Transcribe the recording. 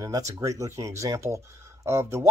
And that's a great looking example of the